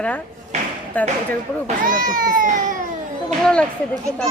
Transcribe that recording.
তারা এটার উপরে উপাসনা করতেছে। তো ভালো লাগছে দেখে।